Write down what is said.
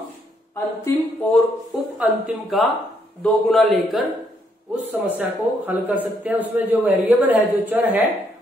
अंतिम और उप अंतिम का दो गुना लेकर उस समस्या को हल कर सकते हैं। उसमें जो वेरिएबल है, जो चर है,